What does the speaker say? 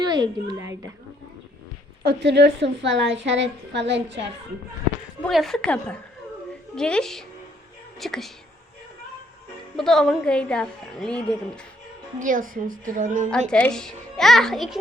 Ya gemilerde. Oturursun falan, şarap falan içersin. Burası kapı. Giriş, çıkış. Bu da Owen Grady Aslan, liderimiz. Biliyorsunuzdur onu. Ateş. Ah, iki.